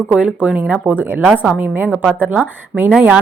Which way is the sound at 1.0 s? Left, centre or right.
Right.